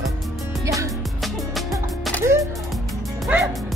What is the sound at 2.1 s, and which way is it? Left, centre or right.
Music, left.